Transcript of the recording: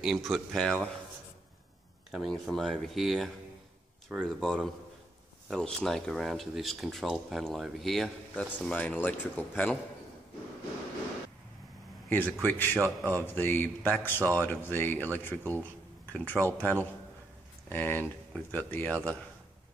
Input power coming from over here through the bottom. That'll snake around to this control panel over here. That's the main electrical panel. Here's a quick shot of the back side of the electrical control panel, and we've got the other